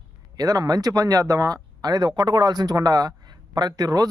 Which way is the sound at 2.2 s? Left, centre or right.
Right.